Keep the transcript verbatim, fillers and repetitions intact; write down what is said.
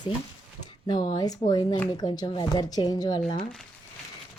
నా వాయిస్ పోయిందండి కొంచెం వెదర్ చేంజ్ వల్ల.